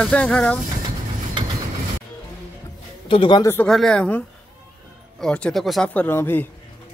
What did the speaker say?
चलते हैं घर अब। तो दुकान दोस्तों घर ले आया हूँ और चेतक को साफ़ कर रहा हूँ अभी।